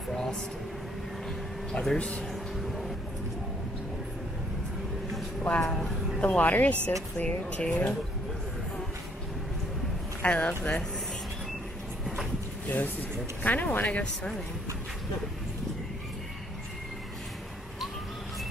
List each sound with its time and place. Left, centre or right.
0.1 s a sound: centre
1.7 s speech: centre
2.5 s vehicle: centre
5.6 s speech: centre
6.2 s speech: left
10.2 s speech: left
12.6 s speech: left